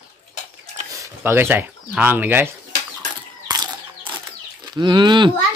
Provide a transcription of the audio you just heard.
Apa guys ay? Hang ni guys.